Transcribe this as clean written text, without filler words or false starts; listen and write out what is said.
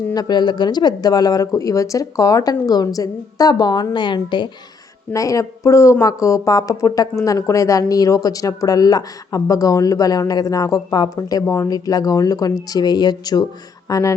చిన్న పిల్లల దగ్గర నుంచి పెద్దవాళ్ళ వరకు. ఇవి వచ్చేసరికి కాటన్ గౌన్స్ ఎంత బాగున్నాయంటే, నేను ఎప్పుడు మాకు పాప పుట్టక ముందు అనుకునేదాన్ని, ఈ రోకి వచ్చినప్పుడల్లా అబ్బా గౌన్లు భలే ఉన్నాయి కదా, నాకు ఒక పాప ఉంటే బాగుండు, ఇట్లా గౌన్లు కొనిచ్చి వేయొచ్చు అని.